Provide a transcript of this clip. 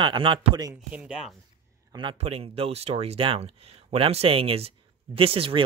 I'm not putting him down. I'm not putting those stories down. What I'm saying is this is real.